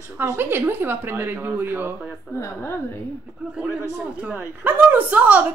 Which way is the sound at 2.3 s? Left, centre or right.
Left.